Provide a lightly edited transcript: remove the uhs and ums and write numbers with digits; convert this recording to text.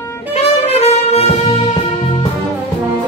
(no speech)